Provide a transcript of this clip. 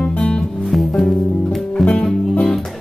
(no speech)